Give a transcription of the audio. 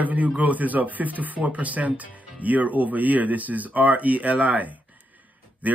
Revenue growth is up 54% year over year. This is RELI.